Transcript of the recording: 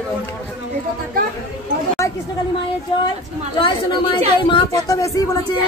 জয় কৃষ্ণকালী মায়ের জয়, জয় সোনা মায়ের জয়। মা কত বেশি বলেছে।